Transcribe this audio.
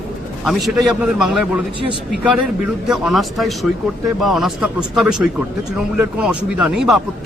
আমি সেটাই আপনাদের বাংলায় বলে দিচ্ছি, স্পিকারের বিরুদ্ধে অনাস্থায় সই করতে বা অনাস্থা প্রস্তাবে সই করতে তৃণমূলের কোনো অসুবিধা নেই বা আপত্তি।